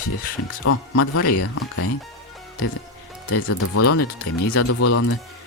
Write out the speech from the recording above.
Jest Shinx. O, ma dwa ryje, okej. To jest zadowolony, tutaj mniej zadowolony.